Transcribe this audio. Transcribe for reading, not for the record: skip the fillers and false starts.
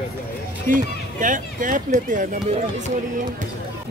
ठीक, कैप लेते हैं ना मेरा। हो रही है।